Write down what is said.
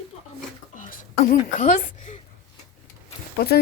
Among Us. Пацани.